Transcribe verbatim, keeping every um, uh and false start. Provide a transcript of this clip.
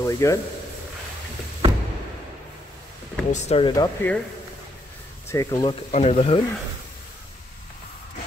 Really good. We'll start it up here. Take a look under the hood.